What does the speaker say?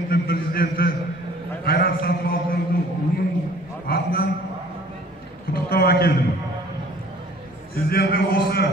Президенті Қайрат Сатыбалдыұлының атынан құттықтау әкелдім. Сіздерді осы.